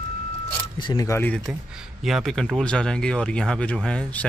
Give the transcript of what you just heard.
इसे निकाल ही देते हैं। यहाँ पे कंट्रोल्स आ जाएंगे और यहाँ पे जो है।